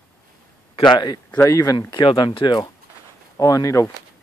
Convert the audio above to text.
Cause I even killed them too. Oh, I need a.